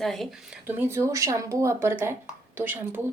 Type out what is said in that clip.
आहे. तुम्ही जो शॅम्पू वापरताय तो शॅम्पू.